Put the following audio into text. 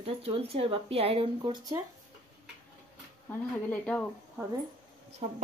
এটা চলছে আর বাপি আয়রন করছে, মানে হয়ে গেলে এটাও হবে। সব।